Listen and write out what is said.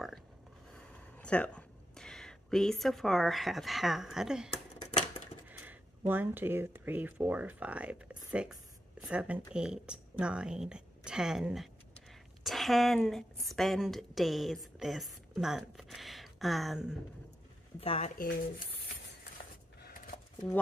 So we so far have had 1, 2, 3, 4, 5, 6, 7, 8, 9, 10, 10 spend days this month. That is